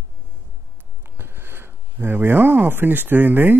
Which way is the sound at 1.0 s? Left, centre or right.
Right.